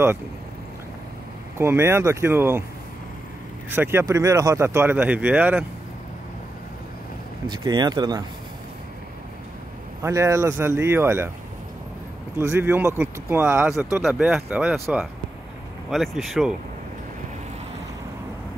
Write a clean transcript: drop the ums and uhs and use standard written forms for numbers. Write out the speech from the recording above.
Ó, comendo aqui no... Isso aqui é a primeira rotatória da Riviera. De quem entra na... Olha elas ali, olha. Inclusive uma com a asa toda aberta, olha só. Olha que show.